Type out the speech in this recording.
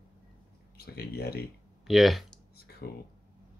It's like a Yeti. Yeah. It's cool.